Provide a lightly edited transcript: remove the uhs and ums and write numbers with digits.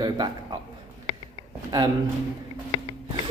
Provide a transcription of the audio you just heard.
Go back up.